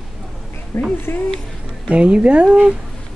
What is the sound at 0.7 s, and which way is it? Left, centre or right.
Speech, left.